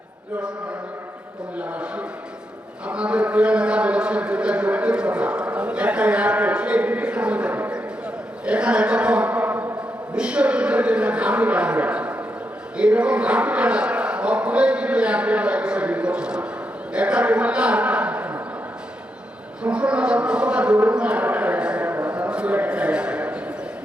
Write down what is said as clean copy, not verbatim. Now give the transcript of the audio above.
প্রিয় সংগ্রামী কুমিল্লাবাসী, আপনাদের প্রিয় নেতা বলেছেন দুইটা যৌক্তিক কথা, একটা এয়ারপোর্ট, সেই ব্রিটিশ আমল থেকে এখানে তখন বিশ্বযুদ্ধের জন্য ঘাঁটি দেওয়া হয়েছে। এইরকম ঘাঁটি যারা সবগুলোই কিন্তু এয়ারপোর্ট হয়ে গেছে 2 বছর। একটা কুমিল্লা আর একটা শমশেরনগর। কতটা জরুরি নয় একটা এয়ারপোর্ট করা, কারণ সিলেট একটা এয়ারপোর্ট।